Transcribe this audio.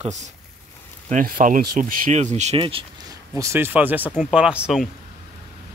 Né, falando sobre cheias, enchente, vocês fazerem essa comparação.